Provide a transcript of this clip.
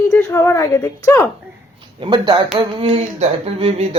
নিচে সবার আগে, দেখছো? এবার diaper baby, diaper baby.